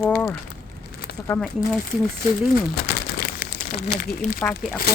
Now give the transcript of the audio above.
4. Saka maingay si Miss Celine. Pag nag-iimpake ako.